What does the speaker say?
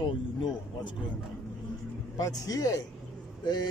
You know what's going on. But here,